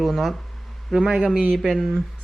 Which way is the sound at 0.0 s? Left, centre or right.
Centre.